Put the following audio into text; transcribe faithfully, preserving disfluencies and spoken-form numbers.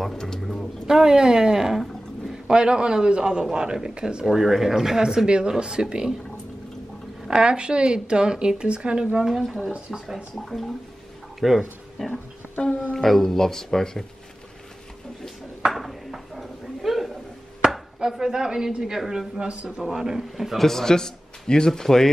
In the middle. Oh yeah, yeah, yeah. Well, I don't want to lose all the water because or your hand. It has to be a little soupy. I actually don't eat this kind of ramyeon because it's too spicy for me. Really? Yeah. Uh, I love spicy. I'll just set it down here or over here, whatever. But for that, we need to get rid of most of the water. Just, just use a plate.